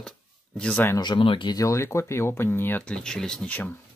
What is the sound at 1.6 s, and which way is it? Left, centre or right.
Speech, left.